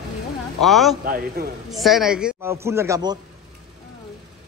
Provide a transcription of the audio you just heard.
Ờ. Xe này cái phun dàn gầm luôn.